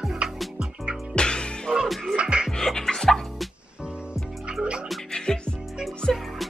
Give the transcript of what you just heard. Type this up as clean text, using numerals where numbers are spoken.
I'm sorry.